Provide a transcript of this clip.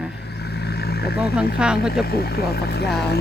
แล้วก็ข้างๆเขาจะปลูกถั่วฝักยาว